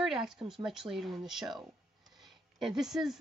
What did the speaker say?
Third act comes much later in the show. And this is